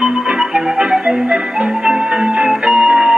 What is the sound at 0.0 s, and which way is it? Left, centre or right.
Marimba, centre.